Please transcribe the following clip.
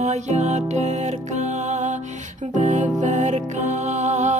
Jaderka, veverka.